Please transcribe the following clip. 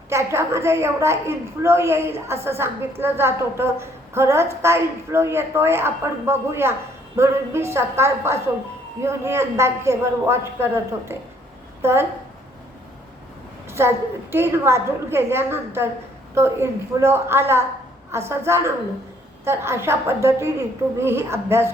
त्याच्यामध्ये एवढा इन्फ्लो येईल असं सांगितलं जात होतं. खरंच का इन्फ्लो येतोय आपण बघूया, म्हणून मी सकाळपासून युनियन बँकेवर वॉच करत होते. तर 3 वाजून गेल्यानंतर तो इन्फ्लो आला असं जाणवलं. तर अशा पद्धतीने तुम्हीही अभ्यास.